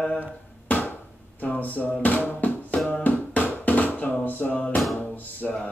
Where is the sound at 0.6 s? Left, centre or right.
Left.